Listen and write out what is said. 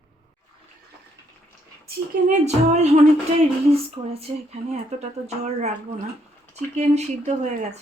চিকেনের জল অনেকটাই রিলিজ করেছে, এখানে এতটা তো জল রাখবো না। চিকেন সিদ্ধ হয়ে গেছে।